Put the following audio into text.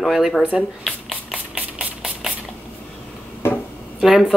Oily person. And I'm